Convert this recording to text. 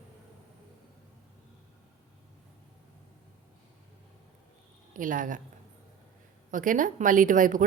ఇలాగా, ఓకేనా? మళ్ళీ ఇటువైపు కూడా.